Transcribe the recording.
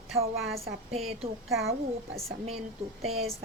sabbe dukkhā vūpasamentu te.